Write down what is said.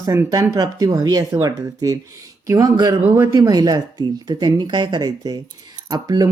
संतान प्राप्ती व्हावी असं वाटत असेल किंवा गर्भवती महिला असतील तर त्यांनी काय करायचं आहे, आपलं.